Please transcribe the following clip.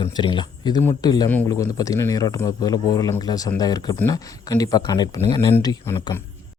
சரிங்களா? இது மட்டும் இல்லாமல் உங்களுக்கு வந்து பார்த்திங்கன்னா நீரோட்டம் பக்கத்தில் போர்வெல் அமைக்கல சந்தேகம் இருக்குது அப்படின்னா கண்டிப்பாக கான்டாக்ட் பண்ணுங்கள். நன்றி, வணக்கம்.